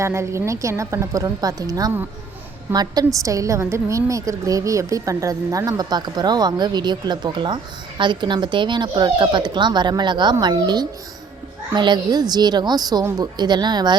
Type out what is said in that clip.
Channel. இன்றைக்கி என்ன பண்ண போகிறோம்னு பார்த்தீங்கன்னா, மட்டன் ஸ்டைலில் வந்து meal maker gravy எப்படி பண்ணுறதுன்னு தான் நம்ம பார்க்க போகிறோம். வாங்க வீடியோக்குள்ளே போகலாம். அதுக்கு நம்ம தேவையான பொருட்களை பார்த்துக்கலாம். வரமிளகா, மல்லி, மிளகு, ஜீரகம், சோம்பு இதெல்லாம்.